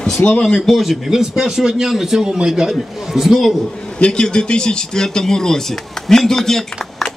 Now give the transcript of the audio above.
Словами Божими, він з першого дня на цьому Майдані, знову, як і в 2004 році. Він тут як